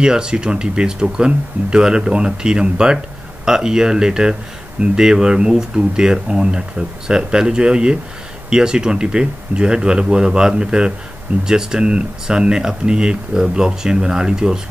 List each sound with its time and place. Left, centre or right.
0.0 s speech: centre